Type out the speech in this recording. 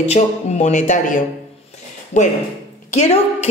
Monetario. Bueno, quiero